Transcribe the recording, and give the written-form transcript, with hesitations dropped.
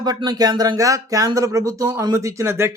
విశాఖపట్నం కేంద్రంగా కేంద్ర ప్రభుత్వం అనుమతిచ్చిన.